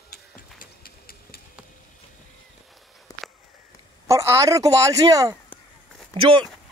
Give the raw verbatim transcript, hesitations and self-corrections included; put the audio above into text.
और आर्डर क्वालिटियाँ जो।